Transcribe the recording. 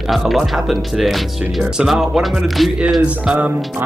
A lot happened today in the studio. So now what I'm gonna do is I